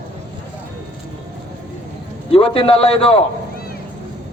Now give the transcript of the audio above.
ಇವತ್ತಿನಲ್ಲ ಇದು.